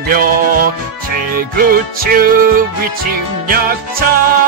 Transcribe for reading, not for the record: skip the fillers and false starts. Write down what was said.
제국주의 침략자.